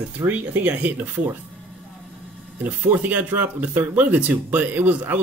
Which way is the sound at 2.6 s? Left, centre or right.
Right.